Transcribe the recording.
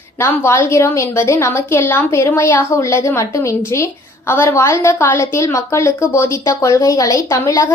நாம் வாழ்கிறோம் என்பது நமக்கெல்லாம் பெருமையாக உள்ளது மட்டுமின்றி, அவர் வாழ்ந்த காலத்தில் மக்களுக்கு போதித்த கொள்கைகளை தமிழக.